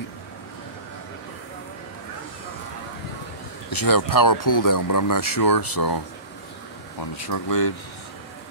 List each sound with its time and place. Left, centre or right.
3.7 s speech: left